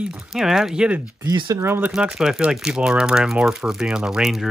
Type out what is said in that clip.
You know, he had a decent run with the Canucks, but I feel like people remember him more for being on the Rangers.